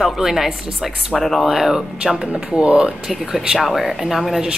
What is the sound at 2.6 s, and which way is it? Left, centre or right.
Speech, right.